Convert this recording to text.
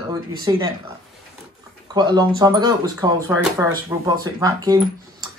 You've seen it quite a long time ago. It was Carl's very first robotic vacuum.